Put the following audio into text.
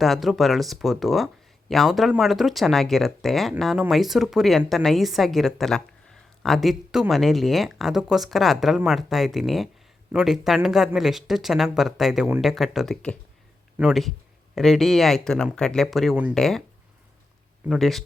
ಆದರೂ ಬರಳಿಸ್ಬೋದು. ಯಾವುದ್ರಲ್ಲಿ ಮಾಡಿದ್ರೂ ಚೆನ್ನಾಗಿರುತ್ತೆ. ನಾನು ಮೈಸೂರು ಪುರಿ ಅಂತ ನೈಸಾಗಿರುತ್ತಲ್ಲ ಅದಿತ್ತು ಮನೇಲಿ, ಅದಕ್ಕೋಸ್ಕರ ಅದ್ರಲ್ಲಿ ಮಾಡ್ತಾಯಿದ್ದೀನಿ. ನೋಡಿ, ತಣ್ಣಗಾದ್ಮೇಲೆ ಎಷ್ಟು ಚೆನ್ನಾಗಿ ಬರ್ತಾಯಿದೆ ಉಂಡೆ ಕಟ್ಟೋದಕ್ಕೆ. ನೋಡಿ, ರೆಡಿ ಆಯಿತು ನಮ್ಮ ಕಡಲೆಪುರಿ ಉಂಡೆ. ನೋಡಿ ಎಷ್ಟು.